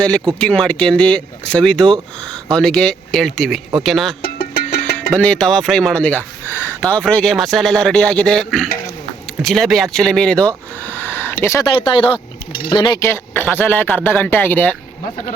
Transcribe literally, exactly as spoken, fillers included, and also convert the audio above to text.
ಅಲ್ಲಿ ಕುಕ್ಕಿಂಗ್ ಮಾಡ್ಕೊಂಡು ಸವಿದು ಅವನಿಗೆ ಹೇಳ್ತೀವಿ, ಓಕೆನಾ? ಬನ್ನಿ, ತವಾ ಫ್ರೈ ಮಾಡೋಣ ಈಗ. ತವಾ ಫ್ರೈಗೆ ಮಸಾಲೆ ಎಲ್ಲ ರೆಡಿ ಆಗಿದೆ. ಜಿಲೇಬಿ ಆ್ಯಕ್ಚುಲಿ ಮೀನಿದು. ಎಷ್ಟೊತ್ತಾಯ್ತಾ ಇದು ನೆನೆಯಕ್ಕೆ? ಮಸಾಲೆ ಹಾಕಿ ಅರ್ಧ ಗಂಟೆ ಆಗಿದೆ.